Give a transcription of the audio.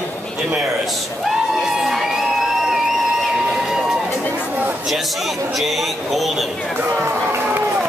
Demaris. Jesse J. Golden.